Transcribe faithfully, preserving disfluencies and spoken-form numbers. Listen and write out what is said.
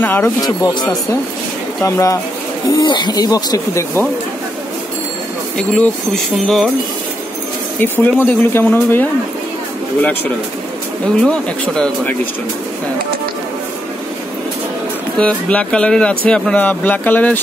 আরো কিছু বক্স আছে, তো আমরা এই বক্সটা একটু দেখব। এগুলো খুবই সুন্দর। এই ফুলের মধ্যে এগুলো কেমন হবে ভাইয়া? এগুলো একশো টাকা। এগুলো একশো টাকা করে। এক স্টোন। হ্যাঁ, তো ব্ল্যাক কালারের আছে, আপনারা ব্ল্যাক কালারের।